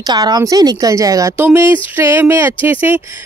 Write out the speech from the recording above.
आराम से निकल जाएगा। तो मैं इस ट्रे में अच्छे से